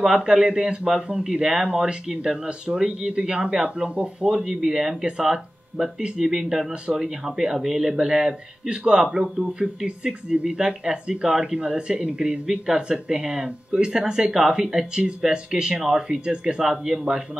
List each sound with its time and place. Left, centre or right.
0.0 s speech: centre
4.3 s speech: centre